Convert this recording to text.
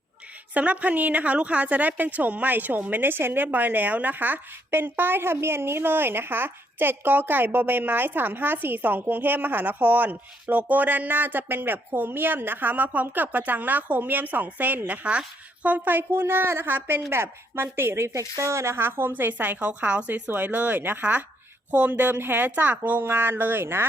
สำหรับคันนี้นะคะ ลูกค้าจะได้เป็นโฉมใหม่โฉมไม่ได้เช้นเรียบร้อยแล้วนะคะ เป็นป้ายทะเบียนนี้เลยนะคะ 7กไก่บใบไม้ 3542 กรุงเทพมหานคร โลโก้ด้านหน้าจะเป็นแบบโครเมียมนะคะ มาพร้อมกับกระจังหน้าโครเมียม 2 เส้นนะคะโคมไฟคู่หน้านะคะ เป็นแบบ multi-reflector นะคะ โคมใสๆขาวๆสวยๆเลยนะคะ โคมเดิมแท้จากโรงงานเลยนะ